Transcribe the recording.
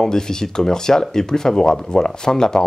Déficit commercial est plus favorable. Voilà, fin de la parenthèse.